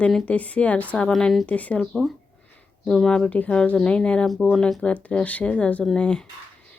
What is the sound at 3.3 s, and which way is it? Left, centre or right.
Speech, left.